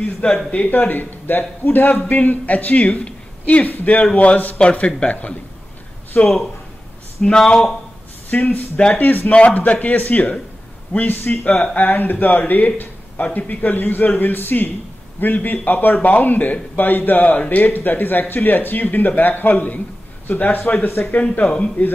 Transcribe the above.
Is the data rate that could have been achieved if there was perfect backhauling. So now, since that is not the case here, we see, and the rate a typical user will see will be upper bounded by the rate that is actually achieved in the backhaul link. So that's why the second term is